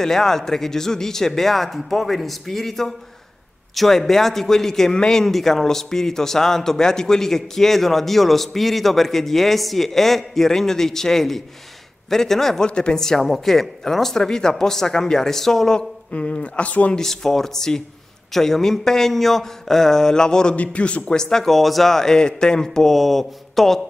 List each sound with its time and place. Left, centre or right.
0.0 s a man's voice: centre
12.6 s a man's voice: centre
16.1 s speech: left
16.9 s a man's voice: centre
20.5 s a man's voice: left
22.9 s speech: centre